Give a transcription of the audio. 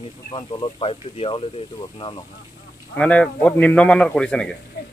3 ফুটমান তলত পাইপটো দিয়া হ'লেতো এইটো ঘটনা নহয়। মানে বহুত নিম্নমানৰ কৰিছে নেকি?